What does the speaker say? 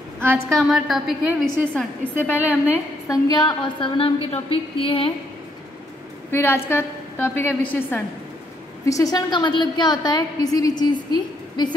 आज का हमारा टॉपिक है विशेषण। इससे पहले हमने संज्ञा और सर्वनाम के टॉपिक किए हैं, फिर आज का टॉपिक है विशेषण। विशेषण का मतलब क्या होता है? किसी भी चीज़ की।